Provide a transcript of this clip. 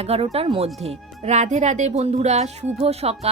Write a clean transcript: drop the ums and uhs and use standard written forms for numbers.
11টার মধ্যে। রাধে রাধে বন্ধুরা, শুভ সকাল।